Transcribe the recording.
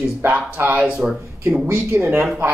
She's baptized or can weaken an empire.